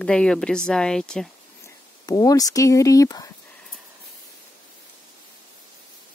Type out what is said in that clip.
Когда ее обрезаете. Польский гриб.